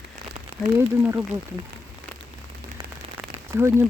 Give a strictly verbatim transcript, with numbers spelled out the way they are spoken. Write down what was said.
А я йду на роботу. Сьогодні.